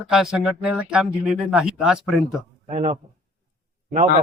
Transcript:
काय संघटनेला कॅम्प दिलेले नाहीत आजपर्यंत. काय नाव? नाव काय?